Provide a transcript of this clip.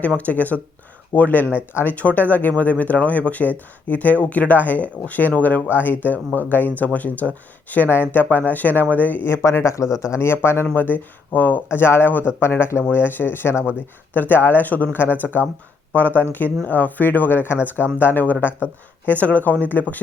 पाठीमागचे केस ओढलेले नाहीत आणि छोट्या जागेमध्ये मित्रांनो हे पक्षी आहेत. इथे उकिरडा आहे, शेण वगैरे आहे इथे, गाईंचं म्हशींचं शेण आहे आणि त्या शेणामध्ये हे पाणी टाकलं जातं आणि या पाण्यामध्ये ज्या आळ्या होतात पाणी टाकल्यामुळे या शेणामध्ये, तर त्या आळ्या शोधून खाण्याचं काम, परत आणखीन फीड वगैरे खाण्याचं काम, दाणे वगैरे टाकतात. हे सगळं खाऊन इथले पक्षी.